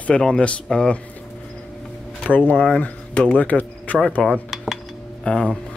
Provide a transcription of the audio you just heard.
Fit on this Proline Dolica tripod.